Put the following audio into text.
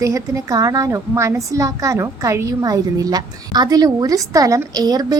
അദ്ദേഹത്തിന് കാണാനോ മനസ്സിലാക്കാനോ കഴിയുമായിരുന്നില്ല. അതിൽ ഒരു സ്ഥലം എയർബേസ്.